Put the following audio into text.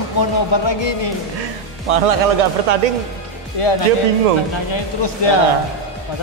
Mau nobar lagi nih. Malah kalau nggak bertanding ya, dia bingung. Nanyain terus dia.